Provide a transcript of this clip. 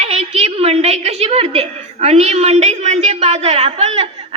आहे की मंडई कशी भरते आणि मंडई म्हणजे बाजार. आपण.